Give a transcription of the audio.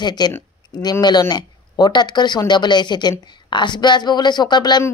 এসেছেন মেলনে, হঠাৎ করে সন্ধ্যাবেলা এসেছেন। আসবে আসবে বলে সকালবেলা আমি।